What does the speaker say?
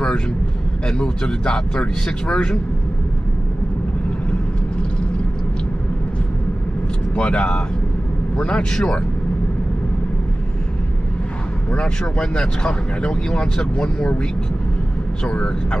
Version and move to the .36 version. But we're not sure. We're not sure when that's coming. I know Elon said one more week, so I